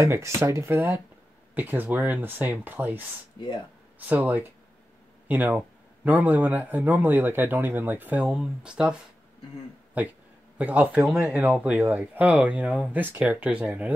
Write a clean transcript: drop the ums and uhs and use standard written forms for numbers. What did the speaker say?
I'm excited for that because we're in the same place. Yeah. So, like, you know, normally like I don't even like film stuff. Mm-hmm. Like I'll film it and I'll be like, oh, you know, this character's in or